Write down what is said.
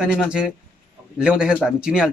चाहिने मान्छे ल्याउँदाखेरि त हामी चिनिहाल्छौँ।